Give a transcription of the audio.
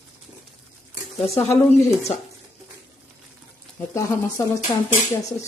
तसा हलवून घ्यायचा. आता हा मसाला छानपैकी असा.